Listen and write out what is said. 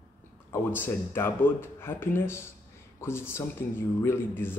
I would say, doubled happiness, because it's something you really desire.